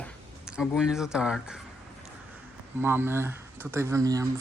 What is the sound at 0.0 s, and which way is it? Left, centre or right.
Speech, centre.